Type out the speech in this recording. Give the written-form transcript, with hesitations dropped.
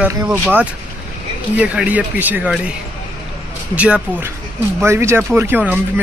कर रहे हैं वो बात। ये खड़ी है पीछे गाड़ी जयपुर, भाई भी जयपुर की और हम भी।